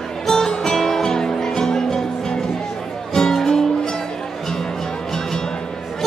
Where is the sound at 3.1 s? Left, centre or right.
Centre.